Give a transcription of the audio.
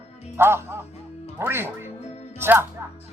아, 우리, 자.